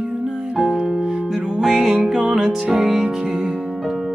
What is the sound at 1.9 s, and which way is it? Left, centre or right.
Music, right.